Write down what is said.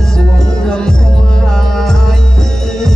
สวงเมืองสมัย